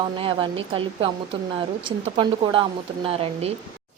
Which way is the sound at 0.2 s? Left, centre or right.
Centre.